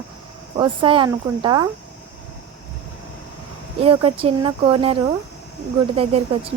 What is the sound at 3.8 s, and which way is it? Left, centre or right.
A woman's voice, centre.